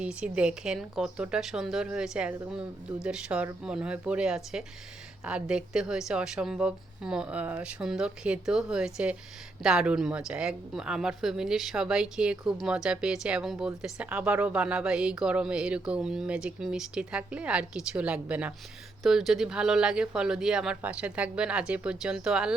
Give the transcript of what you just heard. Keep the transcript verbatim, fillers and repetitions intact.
দিয়েছি, দেখেন কতটা সুন্দর হয়েছে, একদম দুধের সর মনে হয় পড়ে আছে। আর দেখতে হয়েছে অসম্ভব সুন্দর, খেতেও হয়েছে দারুণ মজা। এক আমার ফ্যামিলির সবাই খেয়ে খুব মজা পেয়েছে এবং বলতেছে আবারও বানাবা, এই গরমে এরকম ম্যাজিক মিষ্টি থাকলে আর কিছু লাগবে না। তো যদি ভালো লাগে ফলো দিয়ে আমার পাশে থাকবেন। আজ এ পর্যন্ত, আল্লাহ।